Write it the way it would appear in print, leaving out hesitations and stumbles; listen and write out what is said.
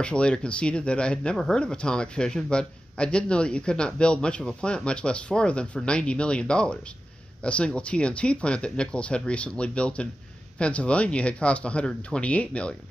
Marshall later conceded that I had never heard of atomic fission, but I did know that you could not build much of a plant, much less four of them, for $90 million. A single TNT plant that Nichols had recently built in Pennsylvania had cost $128 million.